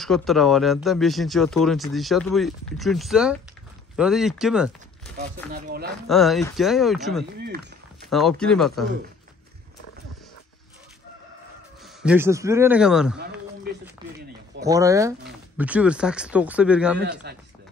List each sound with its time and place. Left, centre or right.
0.0 s speech: centre
5.5 s speech: right
6.0 s speech: centre
7.3 s run: right
8.1 s speech: centre
11.8 s a man's voice: centre
14.6 s speech: centre
17.0 s speech: right